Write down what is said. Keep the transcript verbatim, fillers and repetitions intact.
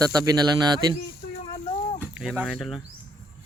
Tatabi na lang natin. Dito yung ano. Ayan mga idol ah.